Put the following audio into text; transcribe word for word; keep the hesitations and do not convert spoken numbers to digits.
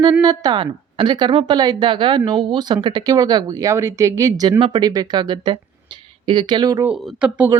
ತನ್ನನ್ನು ತಾನು, ಅಂದರೆ ಕರ್ಮಫಲ ಇದ್ದಾಗ ನೋವು ಸಂಕಟಕ್ಕೆ ಒಳಗಾಗಬೇಕು, ಯಾವ ರೀತಿಯಾಗಿ ಜನ್ಮ ಪಡಿಬೇಕಾಗತ್ತೆ. ಈಗ ಕೆಲವರು ತಪ್ಪುಗಳು.